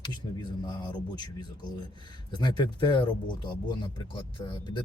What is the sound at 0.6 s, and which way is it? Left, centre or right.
Speech, centre.